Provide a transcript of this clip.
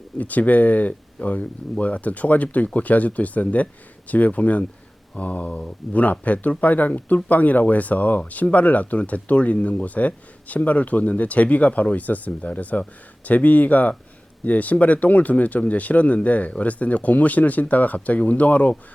집에 뭐 하여튼 초가집도 있고 기와집도 있었는데 집에 보면 문 앞에 뚫방이라고 해서 신발을 놔두는 댓돌 있는 곳에 신발을 두었는데 제비가 바로 있었습니다. 그래서 제비가 이제 신발에 똥을 두면 좀 이제 싫었는데 어렸을 때 이제 고무신을 신다가 갑자기 운동화로